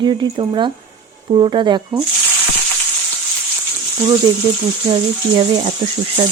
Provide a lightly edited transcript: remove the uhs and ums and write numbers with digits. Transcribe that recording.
ভিডিওটি তোমরা পুরোটা দেখো, পুরো দেখলে বুঝতে পারবে কীভাবে এত সুস্বাদু।